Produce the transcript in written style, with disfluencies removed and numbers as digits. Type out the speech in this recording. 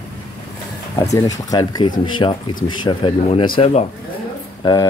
عرفتي علاش القالب كيتمشى في هذه المناسبة؟